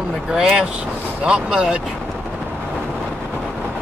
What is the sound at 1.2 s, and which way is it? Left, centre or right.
Speech, centre.